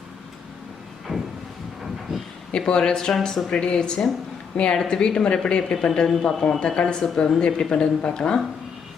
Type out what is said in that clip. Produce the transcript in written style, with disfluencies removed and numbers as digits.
இப்போது restaurant soup ready ஆயிடுச்சு. நீ அடுத்து வீட்டு முறைப்படி எப்படி பண்ணுறதுன்னு பார்ப்போம். தக்காளி சூப்பை வந்து எப்படி பண்ணுறதுன்னு பார்க்கலாம்.